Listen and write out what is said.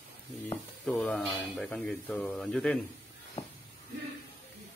Itulah yang baik kan gitu. Lanjutin.